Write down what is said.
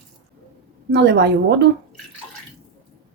Наливаю воду.